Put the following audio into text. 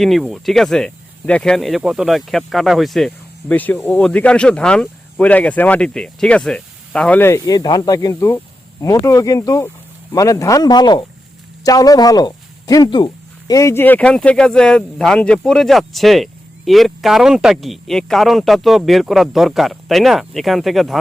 নিব, ঠিক আছে। দেখেন এই যে কতটা ক্ষেত কাটা হয়েছে, বেশি অধিকাংশ ধান পড়ে গেছে মাটিতে, ঠিক আছে। তাহলে এই ধানটা কিন্তু মোটেও কিন্তু মানে ধান ভালো, চাউলও ভালো, কিন্তু এই যে এখান থেকে যে ধান যে পড়ে যাচ্ছে এর কারণটা কি? এই কারণটা তো বের করা দরকার, তাই না? এখান থেকে ধান।